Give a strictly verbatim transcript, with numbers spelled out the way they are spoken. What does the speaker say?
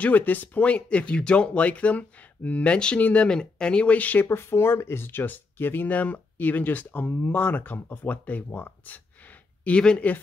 You, at this point, if you don't like them, mentioning them in any way, shape, or form is just giving them even just a modicum of what they want. Even if